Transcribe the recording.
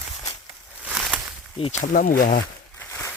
이 참나무가.